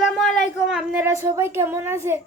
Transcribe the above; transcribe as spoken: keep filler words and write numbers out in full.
আসসালামু আলাইকুম, আপনারা সবাই কেমন আছেন?